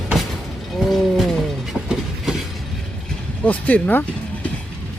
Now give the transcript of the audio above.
ও অস্থির না?